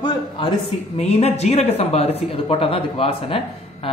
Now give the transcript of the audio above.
அரிசி மெயினாக ஜீரக சம்பா அரிசி, அது போட்டால் தான் அதுக்கு வாசனை.